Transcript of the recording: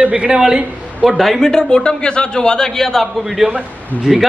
बिकने वाली और 2.5 मीटर बॉटम के साथ जो वादा किया था आपको वीडियो में।